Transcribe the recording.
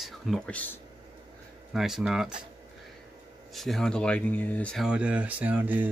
Nice. Nice or not. See how the lighting is, how the sound is.